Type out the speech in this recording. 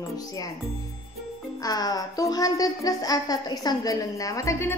Yan. 200 plus ata to isang galon na. Matagal na.